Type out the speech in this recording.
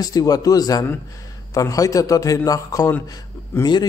Christi woat doa sennen, dan heet daut, daut hee noch kaun mearere